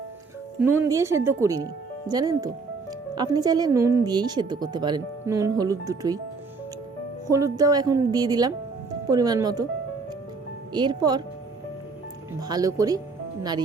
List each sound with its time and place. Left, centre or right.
0.6 s a woman's voice: centre
7.3 s a woman's voice: centre
10.7 s a woman's voice: centre
12.4 s a woman's voice: centre